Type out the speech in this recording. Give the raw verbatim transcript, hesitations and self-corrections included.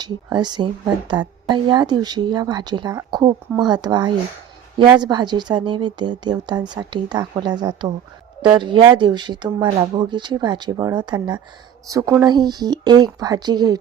असे म्हणतात. या दिवशी या भाजीला खूप महत्त्व आहे. याच भाजीचा नैवेद्य देवतांसाठी दाखवला जातो. तर या दिवशी तुम्हाला भोगीची भाजी बनवताना चुकूनही ही एक भाजी घ्यायची.